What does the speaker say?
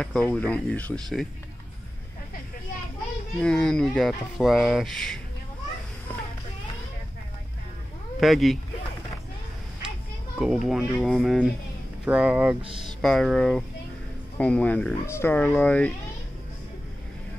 Echo we don't usually see. And we got the Flash. Peggy. Gold Wonder Woman. Frogs, Spyro, Homelander and Starlight.